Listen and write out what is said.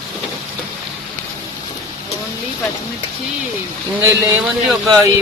Only పచ్చిమిర్చి. ఇంకా ఇలా ఏముంది, ఒక ఈ.